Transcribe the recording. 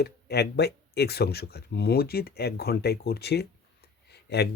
1/x অংশ কাজ। মজিদ 1 ঘন্টায় করছে 1।